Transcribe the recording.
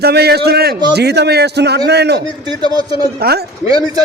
జీతమే చేస్తున్నా, జీతమే చేస్తున్నా అంటున్నా నేను. నీకు జీతం వస్తున్నది. ఆ? మేము.